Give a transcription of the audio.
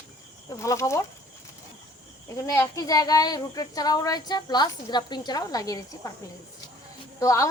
তো ভালো খবর। এখানে একই জায়গায় রুটের চারাও রয়েছে, প্লাস গ্রাফটিং চারাও লাগিয়ে দিচ্ছি পার্পল হিলস। তো।